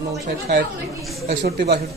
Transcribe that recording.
60 60 61 62।